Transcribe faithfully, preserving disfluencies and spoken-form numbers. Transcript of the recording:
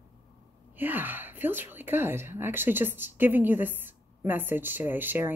Yeah, feels really good. Actually, just giving you this message today, sharing.